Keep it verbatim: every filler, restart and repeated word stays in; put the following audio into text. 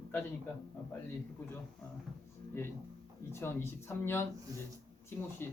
까지니까 빨리 해보죠. 어, 예, 이천이십삼 년 이제 티모시.